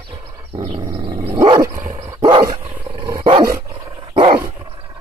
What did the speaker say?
(no speech)